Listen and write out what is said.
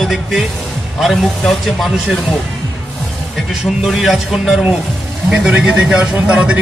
দেখতে, আর মুখটা হচ্ছে মানুষের মুখ, একটু সুন্দরী রাজকন্যার মুখ। ভেতরে গিয়ে দেখে আসুন তাড়াতাড়ি।